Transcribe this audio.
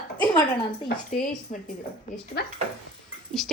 ಮಾಡೋಣ ಅಂತ ಇಷ್ಟೇ ಇಷ್ಟು ಮಾಡ್ತಿದ್ದೆ. ಎಷ್ಟು ಬಾ ಇಷ್ಟೇ.